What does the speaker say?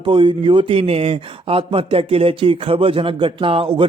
युवतीने आत्महत्या केल्याची खळबळजनक घटना उघड.